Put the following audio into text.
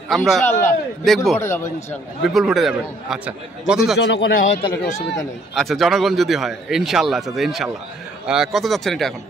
আমরা দেখবো। বিপুল ভোটে যাবেন। আচ্ছা, কত জনগণে হয় তাহলে অসুবিধা নেই। আচ্ছা, জনগণ যদি হয় ইনশাল্লাহ। আচ্ছা ইনশাল্লাহ। কত যাচ্ছেন এটা এখন?